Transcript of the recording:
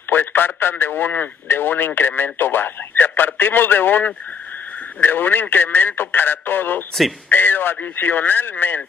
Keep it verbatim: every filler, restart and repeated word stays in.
Pues partan de un, de un incremento base. O sea, partimos de un, de un incremento para todos, sí. Pero adicionalmente.